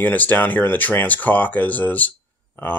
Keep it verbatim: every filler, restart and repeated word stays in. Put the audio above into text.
Units down here in the Transcaucasus.